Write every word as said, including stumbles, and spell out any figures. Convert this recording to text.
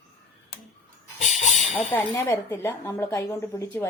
അത് തന്നെ വരത്തില്ല, നമ്മൾ കൈകൊണ്ട് പിടിച്ച്.